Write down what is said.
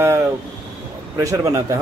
Pressure बनाता है।